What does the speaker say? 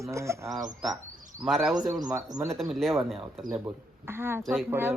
નહીં આવતા. મારે આવું છે પણ મને તમે લેવા નહીં આવતા. લે બોલ. હા. જય ખોડિયાર.